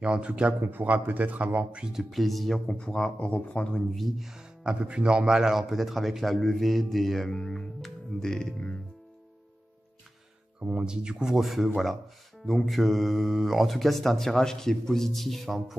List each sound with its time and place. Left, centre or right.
0.0 s speech: centre
0.6 s speech: right; by 2.0 s centre
2.0 s speech: centre
2.7 s speech: centre
3.9 s speech: centre
10.6 s speech: centre